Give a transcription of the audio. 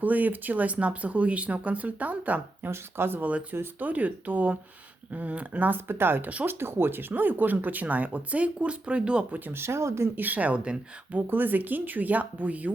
Коли я вчилась на психологічного консультанта, я вже розказувала цю історію, то нас питають: "А що ж ти хочеш?" Ну і кожен починає: оцей курс пройду, а потім ще один і ще один. Бо коли закінчу, я боюсь.